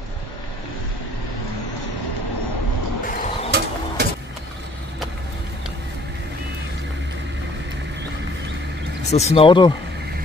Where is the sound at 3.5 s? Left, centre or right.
Right.